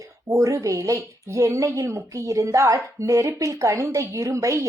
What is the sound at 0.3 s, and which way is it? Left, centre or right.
A woman's voice, right.